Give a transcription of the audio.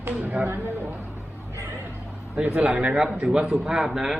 นะครับ ถ้าอยู่ข้างหลังนะครับ ถือว่าสุภาพนะ